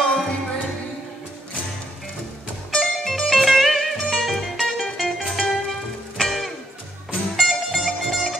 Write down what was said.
Me, baby.